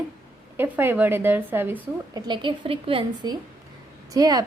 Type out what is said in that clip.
FI વડે દર્શાવીશું, એટલે કે ફ્રીક્વન્સી, જે.